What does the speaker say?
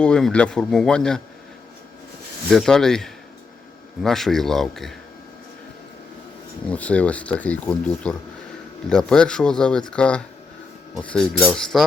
Для формування деталей нашої лавки. Оце ось такий кондуктор для першого завитка, оцей для вставки.